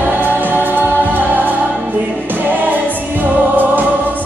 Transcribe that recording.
Grande es Dios.